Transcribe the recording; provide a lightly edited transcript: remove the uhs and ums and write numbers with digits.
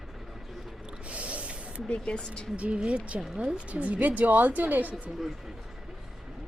Biggest. জিভে জল। জিভে জল চলে এসেছে।